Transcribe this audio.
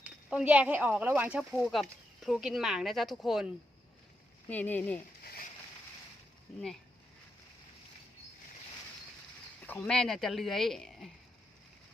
ต้องแยกให้ออกระหว่างชะพูกับพลูกินหมากนะจ๊ะทุกคน นี่นี่นี่ นี่ ของแม่เนี่ยจะเลื้อย